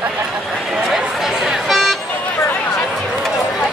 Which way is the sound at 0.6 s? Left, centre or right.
Centre.